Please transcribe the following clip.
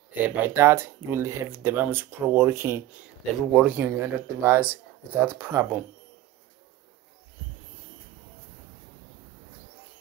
By that, you will have the VMOS Pro working, the root working on your Android device without problem.